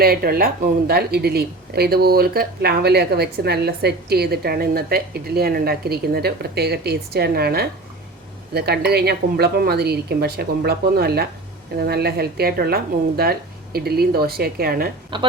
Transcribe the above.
ആയിട്ടുള്ള മൂങ് ദാൽ ഇഡ്ഡലി. അപ്പോൾ ഇതുപോലത്തെ പ്ലാവലയൊക്കെ വെച്ച് നല്ല സെറ്റ് ചെയ്തിട്ടാണ് ഇന്നത്തെ ഇഡ്ഡലി ഞാൻ ഉണ്ടാക്കിയിരിക്കുന്നത്. പ്രത്യേക ടേസ്റ്റ് തന്നെയാണ്. ഇത് കണ്ടു കഴിഞ്ഞാൽ കുമ്പളപ്പം മാതിരി ഇരിക്കും, പക്ഷേ കുമ്പളപ്പമൊന്നുമല്ല. ഇത് നല്ല ഹെൽത്തി ആയിട്ടുള്ള മൂങ് ദാൽ ഇഡ്ഡലിയും ദോശയൊക്കെയാണ്. അപ്പോൾ